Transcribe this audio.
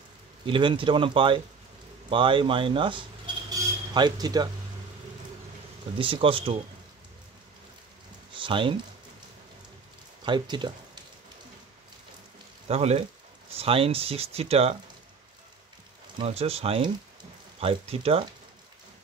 11 theta মানে pi, pi minus five theta, this equals to sine five theta. তাহলে sine six theta মানে হচ্ছে sine five theta.